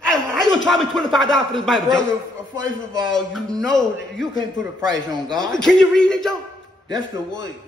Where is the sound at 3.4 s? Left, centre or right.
Centre.